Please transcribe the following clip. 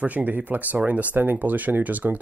Stretching the hip flexor in the standing position, you're just going